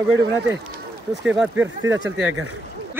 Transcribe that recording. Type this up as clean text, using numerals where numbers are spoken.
Video बनाते, उसके बाद फिर सीधा चलते हैं घर।